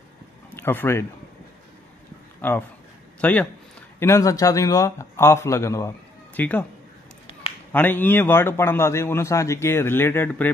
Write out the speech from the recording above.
Afraid of, صحيح آ. انهن سان ڇا ٿيندو آ؟ آف لڳندو آ، ٺيڪ آ. هاڻي ائين ورڊ پڙهنداسين، ان سان جيڪي رليٽيڊ.